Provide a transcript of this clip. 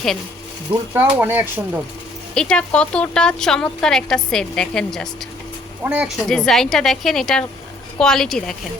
দুলটাও অনেক সুন্দর। এটা কতটা চমৎকার একটা সেট দেখেন জাস্ট। অনেক সুন্দর। ডিজাইনটা দেখেন, এটার কোয়ালিটি দেখেন।